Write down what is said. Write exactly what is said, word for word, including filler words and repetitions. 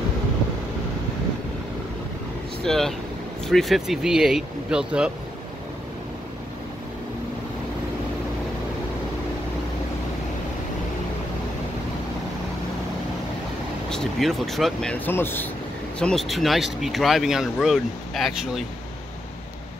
It's a three fifty V eight built up. It's a beautiful truck, man. It's almost, it's almost too nice to be driving on the road, actually.